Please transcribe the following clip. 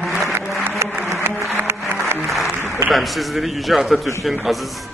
Efendim sizleri Yüce Atatürk'ün aziz